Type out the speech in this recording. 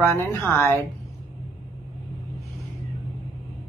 Run and hide.